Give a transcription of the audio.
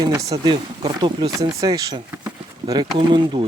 Не садив картоплю Sensation, рекомендую.